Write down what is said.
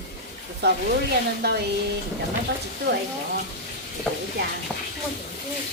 Kuv xav kuv lub liaj ntau ntau es kuv cov no tau tsis tuaj es cov ua cas.